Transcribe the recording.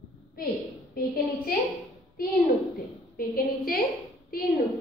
पे, पे के नीचे तीन नुक्ते, पे के नीचे तीन नुक्ते।